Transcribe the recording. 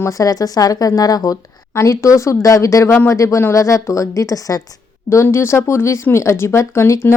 मसाल्याचा सार करणार आहोत आणि तो सुद्धा विदर्भामध्ये बनवला जातो अगदी तसाच. 2 दिवसापूर्वीच मी अजिबात कणिक न